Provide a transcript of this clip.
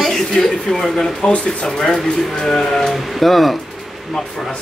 If you were going to post it somewhere, you No. Not for us.